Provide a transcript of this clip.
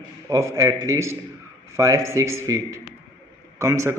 Of at least 5-6 feet. कम से।